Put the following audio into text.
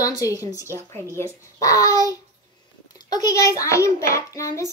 So you can see how pretty it is. Bye! Okay guys, I am back, and on this